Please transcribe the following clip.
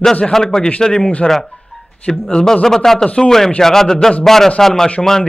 داسې خلک پکې شته دي مونږ سره چې بس زه به تا ته څه ووایم چې هغه د 10 12 سال ماشومان.